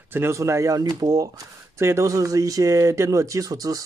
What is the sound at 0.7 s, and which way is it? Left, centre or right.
Speech, right.